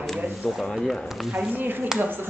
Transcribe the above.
Tukang aja. Hari ini 없어.